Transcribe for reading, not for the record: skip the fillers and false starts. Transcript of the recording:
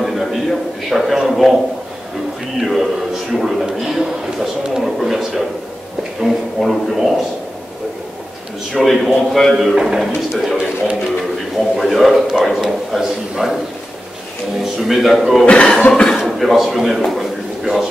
Des navires et chacun vend le prix sur le navire de façon commerciale. Donc, en l'occurrence, sur les grands trades, comme on dit, c'est-à-dire les grands voyages, par exemple Asie-Malte, on se met d'accord au point opérationnel, au point de vue opérationnel.